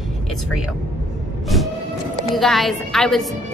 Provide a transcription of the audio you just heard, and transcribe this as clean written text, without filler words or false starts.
It's for you. You guys, I was